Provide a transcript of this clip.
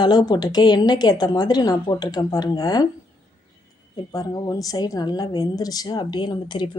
அளவு போட்டிருக்கேன். எண்ணெய்க்கு ஏற்ற மாதிரி நான் போட்டிருக்கேன் பாருங்கள். இப்போ பாருங்கள், ஒன் சைடு நல்லா வெந்துருச்சு. அப்படியே நம்ம திருப்பி.